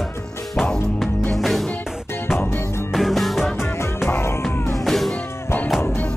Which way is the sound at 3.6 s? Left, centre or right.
Left.